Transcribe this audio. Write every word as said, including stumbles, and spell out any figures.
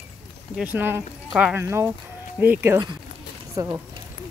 There's no car, no vehicle. So.